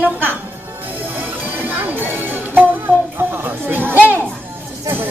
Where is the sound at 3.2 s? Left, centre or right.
Right.